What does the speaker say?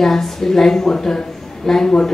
Gas with lime water.